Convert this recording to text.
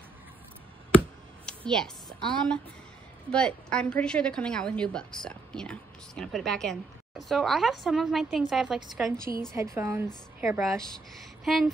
Yes, but I'm pretty sure they're coming out with new books, so, you know, just gonna put it back in. So I have some of my things. I have like scrunchies, headphones, hairbrush, pen,